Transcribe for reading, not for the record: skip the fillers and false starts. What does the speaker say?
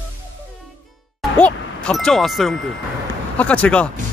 어? 답장 왔어, 형들. 아까 제가.